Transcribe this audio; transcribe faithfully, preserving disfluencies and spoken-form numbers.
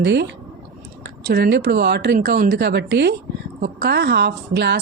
చూడండి, ఇప్పుడు వాటర్ ఇంకా ఉంది కాబట్టి ఒక్క హాఫ్ గ్లాస్.